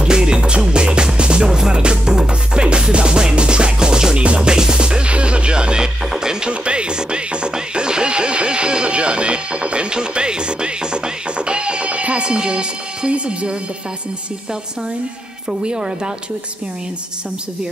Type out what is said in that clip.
Get into it. No, it's not a trip through space. It's a brand new track called Journey into Bass. This is a journey into space. This is a journey into space. Passengers, please observe the fasten seatbelt sign, for we are about to experience some severe